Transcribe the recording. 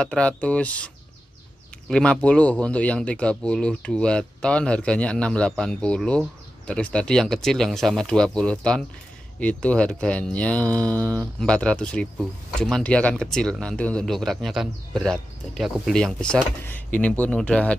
450 untuk yang 32 ton harganya 680. Terus tadi yang kecil yang sama 20 ton itu harganya 400.000. Cuman dia kan kecil, nanti untuk dongkraknya kan berat. Jadi aku beli yang besar. Ini pun udah.